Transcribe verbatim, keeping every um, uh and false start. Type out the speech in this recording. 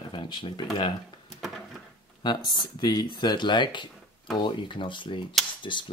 Eventually, but yeah, that's the third leg, or you can obviously just display.